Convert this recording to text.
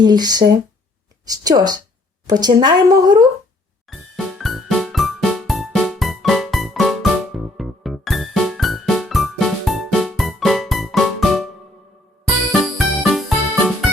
Більше. Що ж, починаємо гру?